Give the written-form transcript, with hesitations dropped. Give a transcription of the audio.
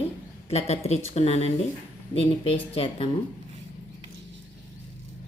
ఇట్లా కత్తిరించుకున్నానండి. దీన్ని పేస్ట్ చేద్దాము.